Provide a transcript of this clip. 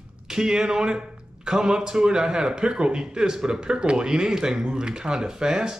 Key in on it, come up to it. I had a pickerel eat this, but a pickerel will eat anything moving kind of fast.